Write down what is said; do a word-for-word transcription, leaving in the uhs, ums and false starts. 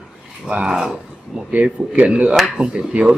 Và một cái phụ kiện nữa không thể thiếu.